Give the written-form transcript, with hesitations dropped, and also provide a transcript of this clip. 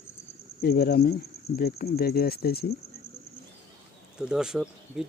এবার আমি ব্যাগে আসতেছি। তো দর্শক।